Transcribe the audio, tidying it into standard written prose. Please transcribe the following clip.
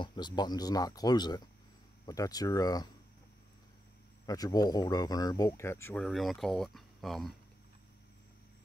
This button does not close it, but that's your bolt hold opener, bolt catch, whatever you want to call it.